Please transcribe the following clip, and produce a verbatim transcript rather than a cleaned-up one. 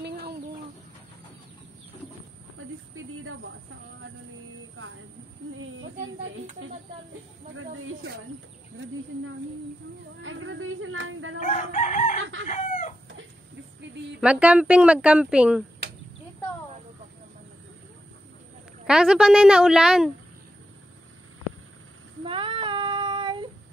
Nga ang bunga. Padispedida ba sa ano ni Kaan? Ni Maganda dito magkam Graduation. Graduation namin. Ay, graduation namin dalawa. Despedida. Magcamping, magcamping. Dito. Kaso panay na ulan. Smile!